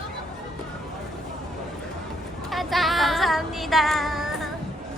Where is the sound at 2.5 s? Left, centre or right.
Centre.